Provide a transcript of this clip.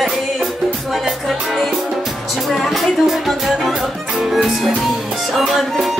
لقيت ولا خليت واحد وما جربتوش، مفيش قمر.